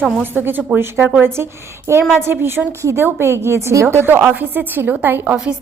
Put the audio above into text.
সমস্ত কিছু পরিষ্কার করেছি। এর মাঝে ভীষণ খিদেও পেয়ে গিয়েছিল। দীপ্ত তো অফিসে ছিল, তাই অফিস